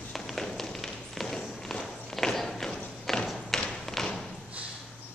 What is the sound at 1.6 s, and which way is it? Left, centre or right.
Walk, centre.